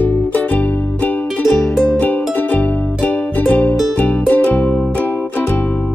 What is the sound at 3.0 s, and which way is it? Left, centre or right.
Music, left.